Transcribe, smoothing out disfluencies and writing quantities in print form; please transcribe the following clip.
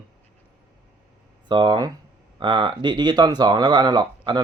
2ดิจิตอล2แล้วก็อนาล็อก